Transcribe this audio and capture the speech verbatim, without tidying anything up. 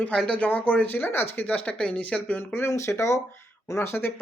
ফাইলটা জমা করেছিলেন, আজকে জাস্ট একটা ইনিশিয়াল পেমেন্ট করলেন এবং সেটাও ওনার সাথে।